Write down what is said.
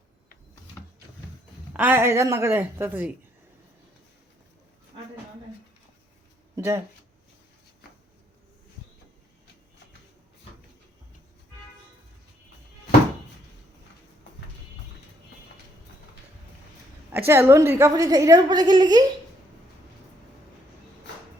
আয় আয়, রান্না করে তাড়াতাড়ি যা। আচ্ছা, লন্ড্রির কাপড় এটার উপরে খেললি কি?